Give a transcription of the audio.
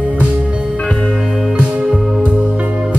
(no speech)